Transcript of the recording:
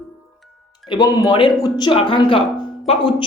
এবং মনের উচ্চ আকাঙ্ক্ষা বা উচ্চ।